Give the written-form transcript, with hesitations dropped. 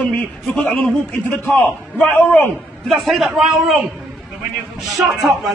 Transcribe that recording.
On me because I'm going to walk into the car. Right or wrong? Did I say that right or wrong? Shut up, man.